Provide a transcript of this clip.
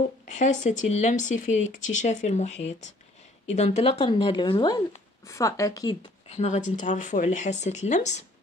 حاسة اللمس في اكتشاف المحيط. إذا انطلاقا من هذا العنوان فأكيد حنا غادي نتعرفوا على حاسة اللمس.